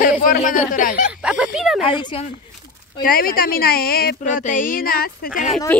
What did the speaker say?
De forma natural. Ah, pues pídame. Adicción. Trae vitamina E, proteínas. Se echa en la noche.